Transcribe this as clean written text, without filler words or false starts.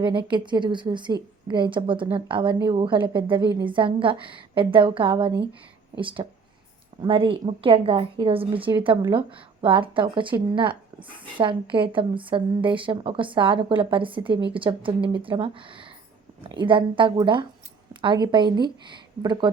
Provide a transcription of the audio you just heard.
వెనక్కి తిరిగి చూసి గ్రహించబోతున్నారు. అవన్నీ ఊహల పెద్దవి, నిజంగా పెద్దవి కావని ఇష్టం. మరి ముఖ్యంగా ఈరోజు మీ జీవితంలో వార్త ఒక చిన్న సంకేతం, సందేశం, ఒక సానుకూల పరిస్థితి మీకు చెప్తుంది మిత్రమా. ఇదంతా కూడా ఆగిపోయింది. ఇప్పుడు.